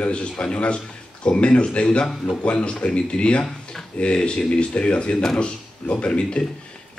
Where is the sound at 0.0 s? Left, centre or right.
Left.